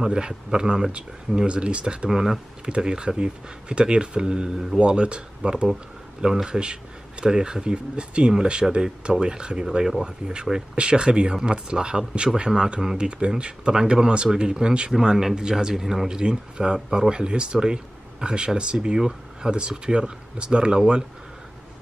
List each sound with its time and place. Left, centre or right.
0.0 s speech: centre
2.0 s speech: centre
2.6 s speech: centre
15.7 s speech: centre